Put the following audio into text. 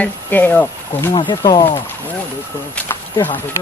Ces kuv mus thiaj tos. Tej hav.